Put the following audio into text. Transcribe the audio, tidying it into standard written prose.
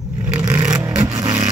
(no speech)